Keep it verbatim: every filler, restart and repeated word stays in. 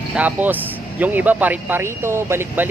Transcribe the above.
Tapos, yung iba parit-parito, balik-balik.